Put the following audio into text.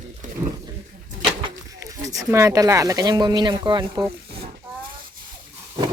มาตลาดแล้วก็ยังบ่มีน้ำก้อนปก